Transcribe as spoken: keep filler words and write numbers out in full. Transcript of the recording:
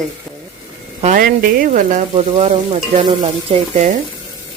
Hi అండి, ఇవాళ బుధవారం మధ్యాహ్నం లంచ్ అయితే.